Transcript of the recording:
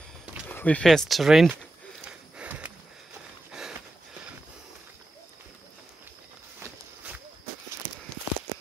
We faced rain.